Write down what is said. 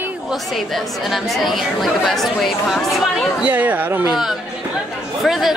Will say this, and I'm saying it in like the best way possible. Yeah, I don't mean. For the